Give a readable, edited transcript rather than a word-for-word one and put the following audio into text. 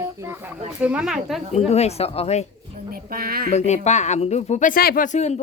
ຄືມານັ່ງເທິງ มึงดูให้สอเฮ้ย เบิ่งในป้า เบิ่งในป้า มึงดูผู้ไปใส่พอซื่น